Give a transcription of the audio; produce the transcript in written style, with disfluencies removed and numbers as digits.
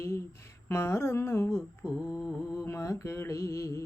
മറന്നുവോ പൂമകളെ.